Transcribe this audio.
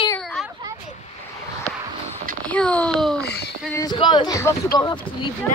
I don't have it. Yo. Let's go. We have to go. We have to leave now.